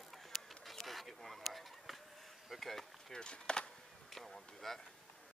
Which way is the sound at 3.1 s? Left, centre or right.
Left.